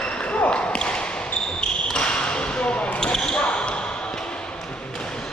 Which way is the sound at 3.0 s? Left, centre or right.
Centre.